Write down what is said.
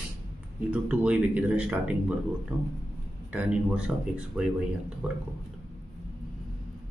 ಇದು to Y ಬೇಕಿದ್ರೆ starting ಬರೆದ್ಬಿಟ್ಟು tan inverse of x by y ಅಂತ ಬರ್ಕೋಬೋದು.